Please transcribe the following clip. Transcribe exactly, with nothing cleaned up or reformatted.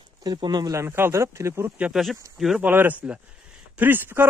Telefon nomerlarini qoldirib, telefon urib gaplashib, ko'rib olaverasizlar. Prinsip.